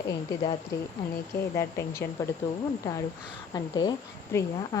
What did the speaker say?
ఏంటి దాత్రి అని కేదార్ టెన్షన్ పడుతూ ఉంటాడు. అంటే ప్రియా.